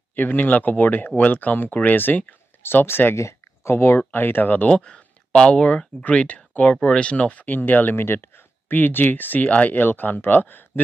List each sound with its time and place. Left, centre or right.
0.1 s speech: left
2.6 s speech: left
3.6 s speech: left
4.1 s speech: left
4.6 s speech: left
6.0 s speech: left
7.4 s speech: left
7.9 s speech: left
8.6 s speech: left
9.8 s speech: left